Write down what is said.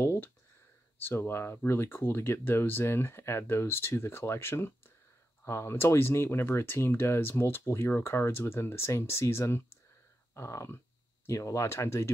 Gold. So really cool to get those in, add those to the collection. It's always neat whenever a team does multiple hero cards within the same season. You know, a lot of times they do.